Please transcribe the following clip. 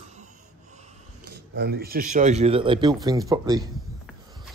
And it just shows you that they built things properly.